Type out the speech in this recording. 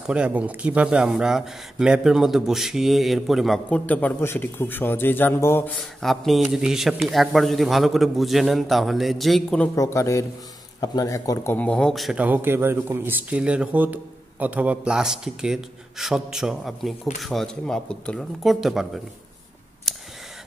করে এবং কিভাবে আমরা ম্যাপের মধ্যে বসিয়ে এর পরিমাপ করতে পারবো সেটি খুব সহজেই জানবো। আপনি যদি হিসাবটি একবার যদি ভালো করে বুঝে নেন তাহলে যে কোনো প্রকারের আপনার একর কম্ব হোক, সেটা হোক এবার এরকম স্টিলের হোক অথবা প্লাস্টিকের স্বচ্ছ, আপনি খুব সহজে মাপ উত্তোলন করতে পারবেন।